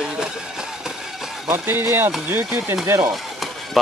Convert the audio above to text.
バッテリー電圧 19.0。